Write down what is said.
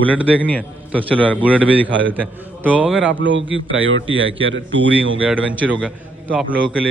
Bullet देखनी है तो चलो यार बुलेट भी दिखा देते हैं। तो अगर आप लोगों की प्रायोरिटी है कि यार टूरिंग हो गया, एडवेंचर हो गया, तो आप लोगों के लिए।